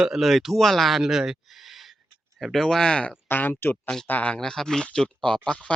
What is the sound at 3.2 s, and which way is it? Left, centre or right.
Speech, left.